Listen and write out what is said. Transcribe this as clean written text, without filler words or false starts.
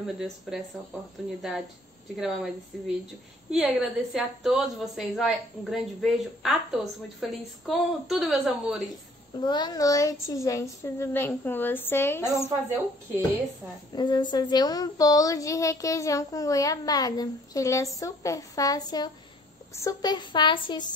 Meu Deus, por essa oportunidade de gravar mais esse vídeo. E agradecer a todos vocês. Olha, um grande beijo a todos. Muito feliz com tudo, meus amores. Boa noite, gente. Tudo bem com vocês? Nós vamos fazer o quê, sabe? Nós vamos fazer um bolo de requeijão com goiabada, que ele é super fácil, super fácil.